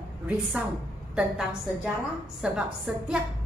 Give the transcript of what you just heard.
Risau tentang sejarah sebab setiap